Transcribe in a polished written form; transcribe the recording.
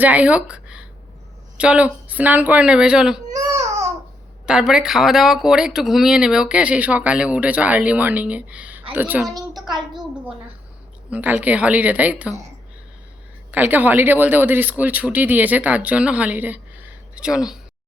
যাই হোক, চলো স্নান করে নেবে, চলো। তারপরে খাওয়া দাওয়া করে একটু ঘুমিয়ে নেবে, ওকে? সেই সকালে উঠেছো আর্লি মর্নিংয়ে, তো চল। মর্নিং তো কালকে উঠবো না। কালকে হলিডে, তাই তো? কালকে হলিডে বলতে ওদের স্কুল ছুটি দিয়েছে, তার জন্য হলিডে। চলো।